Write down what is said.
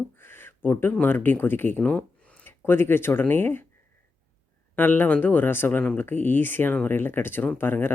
போட்டு மறுபடியும் கொதிக்க வைக்கணும். கொதிக்க வச்ச உடனே நல்லா வந்து ஒரு ரசகுல்லா நம்மளுக்கு ஈஸியான முறையில் கிடச்சிரும். பாருங்கள்.